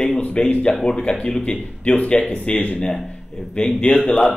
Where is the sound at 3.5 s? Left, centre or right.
Centre.